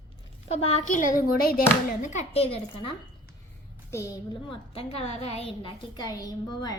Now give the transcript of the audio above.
അപ്പോൾ ബാക്കിയുള്ളതും കൂടെ ഇതേപോലെ ഒന്ന് കട്ട് ചെയ്തെടുക്കണം. ടേബിൾ മൊത്തം കളറായി ഉണ്ടാക്കി കഴിയുമ്പോൾ.